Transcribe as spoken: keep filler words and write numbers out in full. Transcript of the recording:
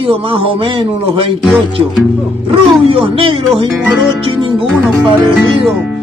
Más o menos unos veintiocho, rubios, negros y morochos y ninguno parecido.